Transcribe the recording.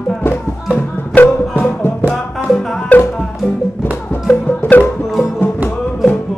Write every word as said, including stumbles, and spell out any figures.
Oh, oh, oh, ah, ah, ah. Oh, oh, oh, oh, oh.